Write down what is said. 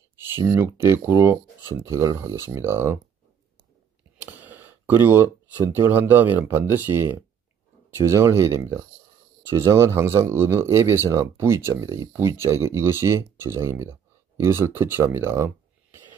16대 9로 선택을 하겠습니다. 그리고 선택을 한 다음에는 반드시 저장을 해야 됩니다. 저장은 항상 어느 앱에서나 V자입니다. 이 V자, 이것이 저장입니다. 이것을 터치합니다.